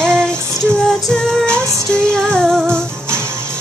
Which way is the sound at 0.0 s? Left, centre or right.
Centre.